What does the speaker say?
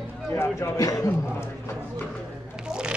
Yeah.